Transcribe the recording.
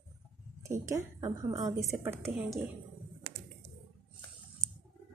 ठीक है, अब हम आगे से पढ़ते हैं ये।